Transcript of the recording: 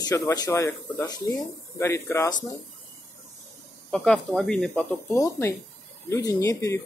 Еще два человека подошли, горит красный. Пока автомобильный поток плотный, люди не переходят.